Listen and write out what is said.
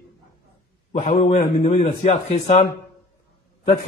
Waxa wey waa inaad midnimadiina sii adkaysaan. Dadka.